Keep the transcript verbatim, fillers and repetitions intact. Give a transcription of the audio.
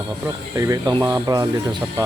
Pero iba-ibang mga branded na sapatos.